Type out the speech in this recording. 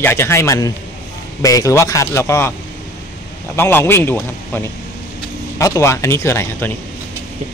อยากจะให้มัน เบรกหรือว่าคลัตช์เราก็ ต้องลองวิ่งดูครับตัวนี้ แล้วตัวอันนี้คืออะไรครับตัวนี้